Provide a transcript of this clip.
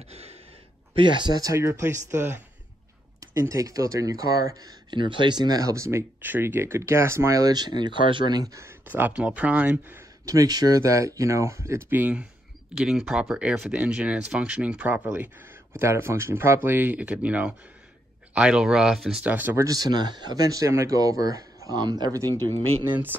But yeah, so that's how you replace the intake filter in your car, and replacing that helps make sure you get good gas mileage and your car's running to the optimal prime to make sure that, you know, it's getting proper air for the engine and it's functioning properly. Without it functioning properly, it could, you know, idle rough and stuff. So we're just gonna, eventually I'm gonna go over everything doing maintenance.